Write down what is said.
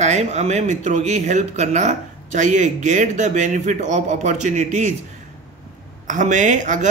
Time हमें मित्रों की हेल्प करना चाहिए। Get the benefit of opportunities. हमें अगर।